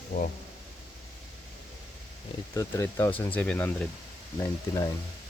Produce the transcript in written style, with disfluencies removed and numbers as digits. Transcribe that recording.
Wow. Ito 3,799.